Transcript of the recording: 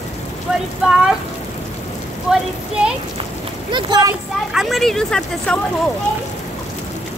45, 46. Look, guys, I'm gonna do something so cool.